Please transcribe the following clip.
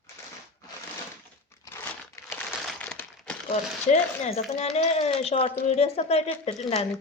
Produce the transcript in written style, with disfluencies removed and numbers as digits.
കുറച്ച് ഇതൊക്കെ ഞാൻ ഷോർട്ട് വീഡിയോസൊക്കെ ആയിട്ട് ഇട്ടിട്ടുണ്ടായിരുന്നു.